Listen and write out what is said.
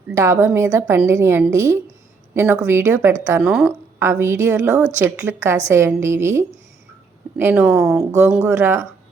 డాబా మీద పండినాయండి. నేను ఒక వీడియో పెడతాను, ఆ వీడియోలో చెట్లు కాసాయండి ఇవి. నేను గోంగూర.